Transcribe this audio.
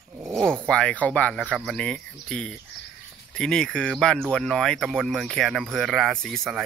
โอ้ควายเข้าบ้านแล้วครับวันนี้ ที่นี่คือบ้านดวนน้อยตำบลเมืองแคนอำเภอราศีสไล